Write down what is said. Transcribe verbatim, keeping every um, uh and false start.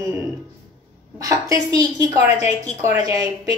ভাবতেছি কি করা যায় কি করা যায়।